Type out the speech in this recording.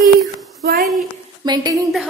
While maintaining the